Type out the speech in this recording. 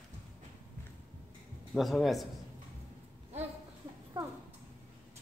No son esos. Son.